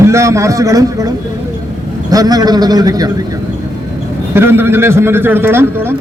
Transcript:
ജില്ലാ മാർച്ചുകളും ധർണകളും നടന്നുകൊണ്ടിരിക്കുകയാണ്. തിരുവനന്തപുരം ജില്ലയെ സംബന്ധിച്ചിടത്തോളം.